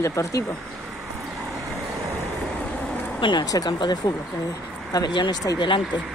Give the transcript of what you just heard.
Deportivo. Bueno, es el campo de fútbol, el pabellón está ahí delante.